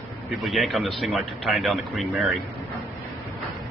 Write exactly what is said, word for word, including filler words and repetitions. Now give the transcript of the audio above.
People yank on this thing like they're tying down the Queen Mary.